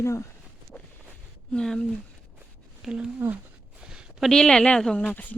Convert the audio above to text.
น้อง งามอยู่ กำลังออก พอดีแหละแล้วทงนาก็สิ